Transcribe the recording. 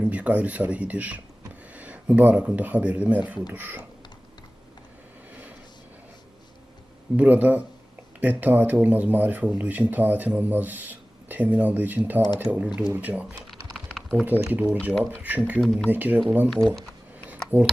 Bir gayri sarihidir. Mübarekun da haberi de merfudur. Burada et taate olmaz marif olduğu için, taatin olmaz temin aldığı için taate olur doğru cevap. Ortadaki doğru cevap. Çünkü nekire olan o.